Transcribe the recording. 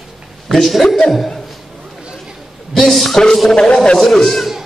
Meşgul etme. Biz koşturmaya hazırız.